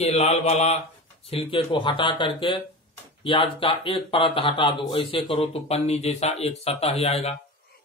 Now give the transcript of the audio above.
लाल वाला छिलके को हटा करके प्याज का एक परत हटा दो। ऐसे करो तो पन्नी जैसा एक सतह आएगा।